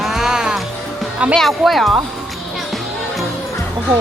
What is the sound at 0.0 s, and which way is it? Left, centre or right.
Music, centre.